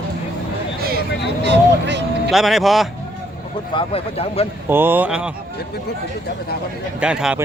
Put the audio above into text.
ไล่มาได้พอ เพิ่นฝากไว้พระจังเหมือน โอ้เอา เห็นเพิ่นผมจับไปทางเพิ่น จ้างทาเพิ่น